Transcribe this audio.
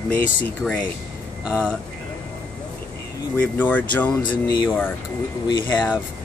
Macy Gray. We have Norah Jones in New York. We have